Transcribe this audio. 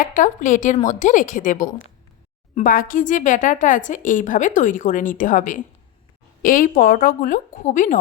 একটা প্লেটের মধ্যে রেখে দেব। বাকি যে ব্যাটারটা আছে এইভাবে তৈরি করে নিতে হবে। এই পরোটাগুলো খুবই নরম।